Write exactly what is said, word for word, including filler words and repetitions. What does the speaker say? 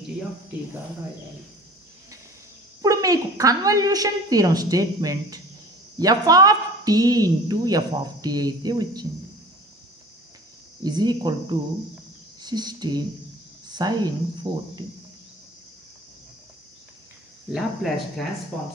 G of టీగా రాయాలి. ఇప్పుడు మీకు convolution theorem statement f of t into f of t అయితే వచ్చింది, is equal to sixteen sine four t. Laplace transform.